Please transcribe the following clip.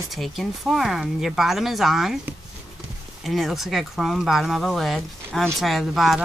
Taken form. Your bottom is on, and it looks like a chrome bottom of a lid. I'm sorry, the bottom.